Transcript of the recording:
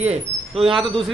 तो यहाँ तो दूसरी।